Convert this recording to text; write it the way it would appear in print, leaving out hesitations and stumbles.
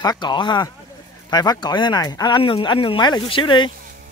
Phát cỏ ha. Phải phát cỏ như thế này. Anh ngừng máy lại chút xíu đi.